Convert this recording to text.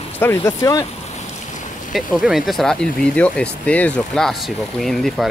Stabilizzazione, e ovviamente sarà il video esteso classico, quindi